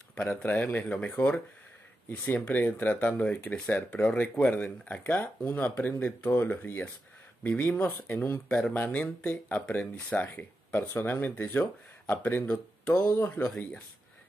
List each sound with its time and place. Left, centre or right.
0.1 s speech: centre
0.6 s speech: left
0.8 s speech: centre
12.9 s speech: left